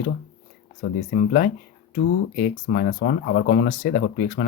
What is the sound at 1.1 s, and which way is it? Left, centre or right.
Speech, left.